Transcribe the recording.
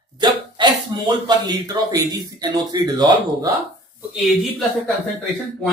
जब S mole per litre of AgNO3 dissolve होगा तो Ag plus का कंसंट्रेशन